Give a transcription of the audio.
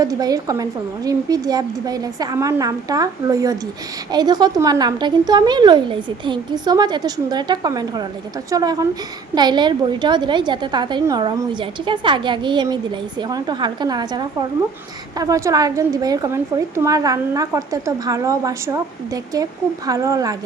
দিবাইয়ের comment পড়বো। রিম্পি দিয়া দিবাই লাগছে, আমার নামটা লইও দি। এই দেখো, তোমার নামটা কিন্তু আমি লই লাইছি। Thank you so much এত সুন্দর একটা কমেন্ট করার লাগে। তো চলো, এখন ডাইলের বড়িটাও দিলাই, যাতে তাড়াতাড়ি নরম হয়ে যায়, ঠিক আছে? আগে আগেই আমি দিলাইছি। এখন একটু হালকা নাড়াচাড়া করবো। তারপর চলো, আরেকজন দিবাইয়ের কমেন্ট করি, তোমার রান্না করতে তো ভালোবাসো, দেখে খুব ভালো লাগে।